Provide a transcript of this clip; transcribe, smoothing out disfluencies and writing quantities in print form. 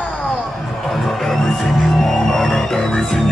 I got everything you want, I got everything.